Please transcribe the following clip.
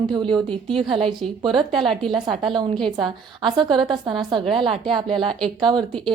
ठेवली होती ती घालायची, परत त्या लाटीला साटा लावून घ्यायचा. असं करत असताना सगळ्या लाट्या आपल्याला एकावरती एक.